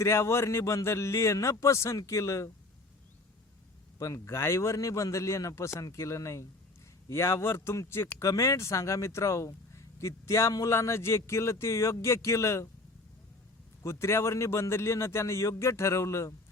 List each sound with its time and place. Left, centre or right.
0.0 s a man's voice: left
3.9 s a man's voice: left
13.8 s a man's voice: left